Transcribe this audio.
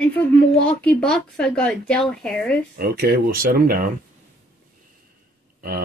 And for the Milwaukee Bucks, I got Del Harris. Okay, we'll set him down.